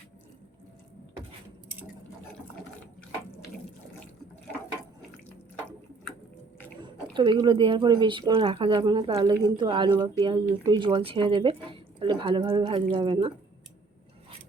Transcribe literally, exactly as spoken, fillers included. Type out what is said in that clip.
তবে এগুলো দেওয়ার পরে বেশিক্ষণ রাখা যাবে না, তাহলে কিন্তু আলু বা পেঁয়াজ দুটোই জল ছেড়ে দেবে, তাহলে ভালোভাবে ভাজা যাবে না।